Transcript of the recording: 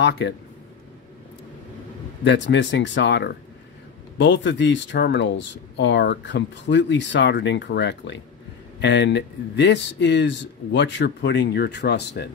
Socket that's missing solder. Both of these terminals are completely soldered incorrectly. And this is what you're putting your trust in.